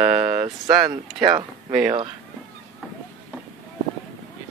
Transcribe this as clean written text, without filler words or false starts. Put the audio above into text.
三跳没有。